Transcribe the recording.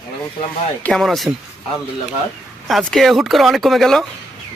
ওয়ালাইকুম সালাম ভাই। কেমন আছেন? আলহামদুলিল্লাহ ভাই। আজকে হুট করে অনেক কমে গেল।